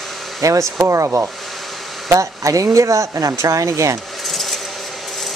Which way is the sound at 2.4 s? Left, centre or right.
Right.